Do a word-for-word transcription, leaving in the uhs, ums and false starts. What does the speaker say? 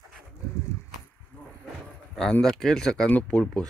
Anda aquel sacando pulpos.